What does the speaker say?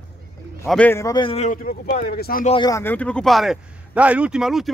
Va bene, non ti preoccupare perché sta andando alla grande, non ti preoccupare. Dai, l'ultima, l'ultima.